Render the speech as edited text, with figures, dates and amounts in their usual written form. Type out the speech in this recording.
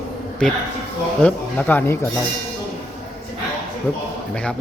ปิดปึ๊บแล้วก็อันนี้เกิดเรา ปึ๊บเห็นไหมครับ